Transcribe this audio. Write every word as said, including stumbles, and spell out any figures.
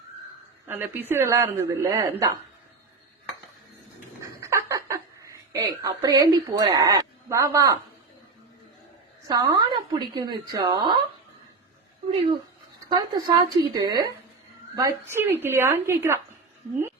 அந்த பிசுரெல்லாம் இருந்தது இல்ல, இந்தா. ஏய், அப்புறம் ஏண்டி போற? வா வா. சாண பிடிக்கணுச்சா இப்படி கழுத்தை சாச்சிக்கிட்டு வச்சி வைக்கலையான்னு கேக்குறான். ம்?